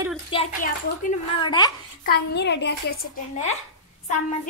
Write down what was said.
വൃത്തിയാക്കി. അപ്പോക്കിനും ഉമ്മ അവിടെ കഞ്ഞി റെഡിയാക്കി വെച്ചിട്ടുണ്ട്. സമ്മന്തി.